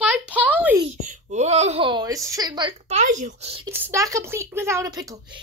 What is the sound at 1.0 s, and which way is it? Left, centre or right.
Speech, right.